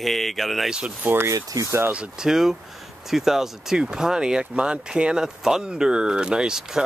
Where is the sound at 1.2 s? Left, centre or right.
Right.